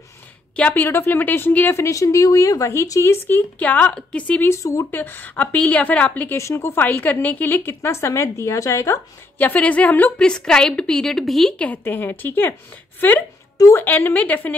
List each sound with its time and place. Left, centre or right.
0.6 s a woman's voice: left
1.8 s speech: left; by 4.2 s centre
4.5 s speech: left
4.9 s a woman's voice: left
6.3 s speech: left
9.4 s a woman's voice: centre
11.5 s a woman's voice: centre
11.8 s a woman's voice: left
13.6 s a woman's voice: left
13.8 s a woman's voice: left